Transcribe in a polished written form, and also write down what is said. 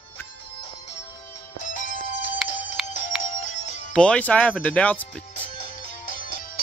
Boys, I have an announcement.